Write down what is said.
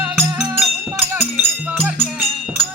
உண்மையாய் இருப்பவர்க்கு.